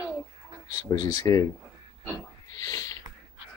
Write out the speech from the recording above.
But she's scared.